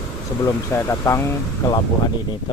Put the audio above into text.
sebelum saya datang ke labuhan ini.